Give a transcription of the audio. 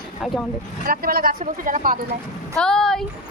আর কেমন দেখ। রাত্রেবেলা গাছে বসে যারা পা দোলায়। ওই।